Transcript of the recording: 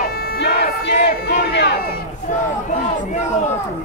Nas nie wkurwiać!